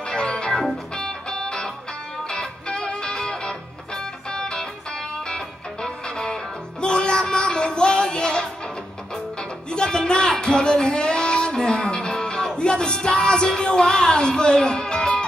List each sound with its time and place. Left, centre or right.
0.0 s music: left